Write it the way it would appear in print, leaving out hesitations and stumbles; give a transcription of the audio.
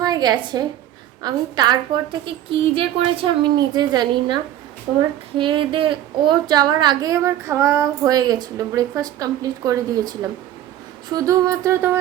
গেছে। আমি তারপর থেকে কী যে করেছি আমি নিজে জানি না। তোমার খেয়ে দিয়ে ও যাওয়ার আগেই আমার খাওয়া হয়ে গেছিলো, ব্রেকফাস্ট কমপ্লিট করে দিয়েছিলাম। শুধুমাত্র তোমার।